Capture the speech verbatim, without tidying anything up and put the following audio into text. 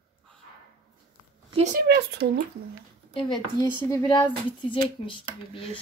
Yeşil biraz soluk mu ya? Evet, yeşili biraz bitecekmiş gibi bir yeşil.